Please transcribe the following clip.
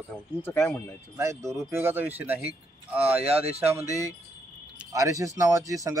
तुमचं काय म्हणणं आहे? नाही, दुरुपयोगाचा विषय नाही. या देशामध्ये RSS नावाची संघटना.